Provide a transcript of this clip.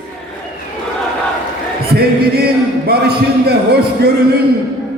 Sevginin, barışın ve hoşgörünün.